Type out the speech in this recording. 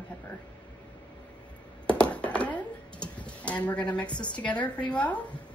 Pepper. Put that in. And we're gonna mix this together pretty well.